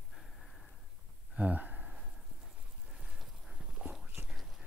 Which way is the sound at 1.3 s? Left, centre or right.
Right.